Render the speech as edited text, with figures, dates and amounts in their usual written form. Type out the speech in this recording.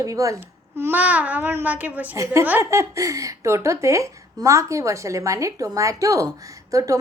বল। মা, আমার মাকে বসিয়ে দেবো। টোটোতে মাকে বসালে মানে টোম্যাটো। তো।